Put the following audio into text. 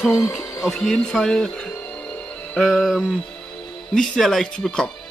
Auf jeden Fall nicht sehr leicht zu bekommen.